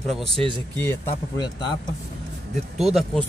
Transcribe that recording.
Para vocês aqui, etapa por etapa, de toda a construção.